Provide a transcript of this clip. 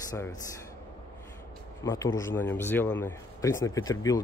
Красавец. Мотор уже на нем сделанный. В принципе, на Петербилт.